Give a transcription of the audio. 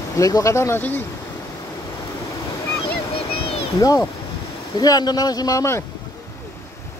Ligo ka doon, ha? Sige. No. Sige, andun naman si mama eh.